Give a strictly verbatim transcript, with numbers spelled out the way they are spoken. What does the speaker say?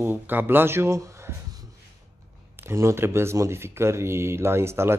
Cablajul, nu trebuie modificări la instalație.